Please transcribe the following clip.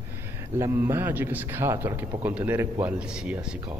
La magica scatola che può contenere qualsiasi cosa.